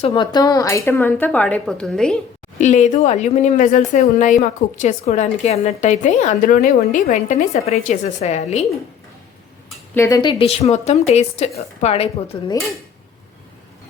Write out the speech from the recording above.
So మొత్తం item అంతా పాడైపోతుంది. లేదు అల్యూమినియం వెజల్సే ఉన్నాయి మాకు కుక్ చేసుకోవడానికి అన్నట్టయితే అందులోనే వండి వెంటనే సెపరేట్ చేసేసేయాలి, లేదంటే డిష్ మొత్తం టేస్ట్ పాడైపోతుంది.